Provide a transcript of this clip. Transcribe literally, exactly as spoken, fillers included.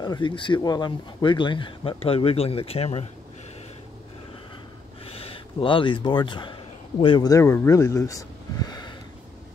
I don't know if you can see it while I'm wiggling. I'm probably wiggling the camera. A lot of these boards way over there were really loose.